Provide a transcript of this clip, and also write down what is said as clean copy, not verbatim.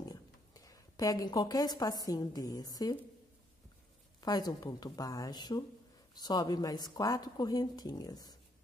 Pega em qualquer espacinho desse, faz um ponto baixo, sobe mais 4 correntinhas.